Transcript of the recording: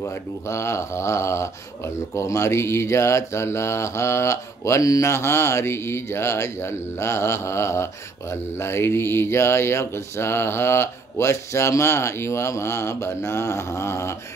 Waduhaha wal qamari iza talaha wan nahari iza jallaha wal laili iza yaghshaha was samai wa ma banaha.